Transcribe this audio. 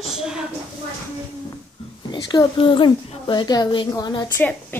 Let's go up to the room. We're going on a trip.